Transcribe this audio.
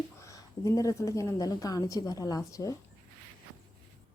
ഇതിന്റെ റിസൾട്ട് ഞാൻ എന്തായാലും കാണിച്ചു തരാം ലാസ്റ്റ്.